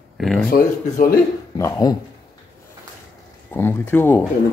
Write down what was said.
Eu, hein? Passou isso, pisou ali? Não. Como que voa?